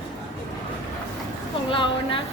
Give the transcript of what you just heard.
ของเรานะ